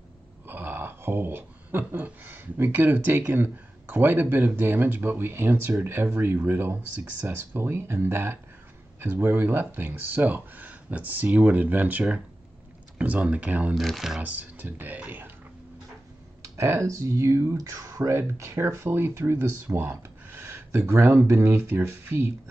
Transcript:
hole. We could have taken quite a bit of damage, but we answered every riddle successfully, and that is where we left things. So let's see what adventure is on the calendar for us today. As you tread carefully through the swamp, the ground beneath your feet